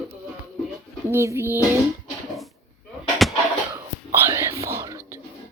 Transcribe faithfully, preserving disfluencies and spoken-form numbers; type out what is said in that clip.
Nie wiem. Ale fort.